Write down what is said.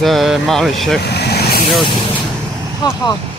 Mali šef ljuti. Haha.